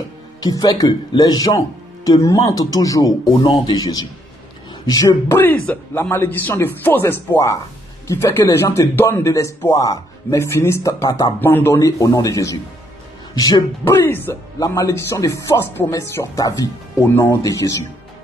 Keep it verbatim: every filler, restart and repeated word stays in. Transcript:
qui fait que les gens te mentent toujours au nom de Jésus. Je brise la malédiction des faux espoirs qui fait que les gens te donnent de l'espoir mais finissent par t'abandonner au nom de Jésus. Je brise la malédiction des fausses promesses sur ta vie au nom de Jésus.